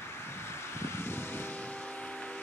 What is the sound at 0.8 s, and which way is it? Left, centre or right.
Vehicle, left.